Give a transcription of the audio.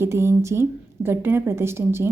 తీయించి గట్టున ప్రతిష్ఠించి.